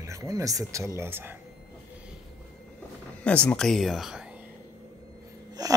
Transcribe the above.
الاخوان الناس تتهلا صاحبي، ناس نقية أخي.